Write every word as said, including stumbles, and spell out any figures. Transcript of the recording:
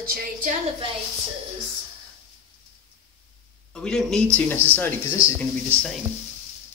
Change elevators. We don't need to necessarily, because this is going to be the same.